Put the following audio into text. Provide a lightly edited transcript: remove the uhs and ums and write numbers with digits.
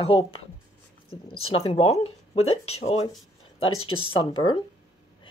I hope there's nothing wrong with it, or that it's just sunburn.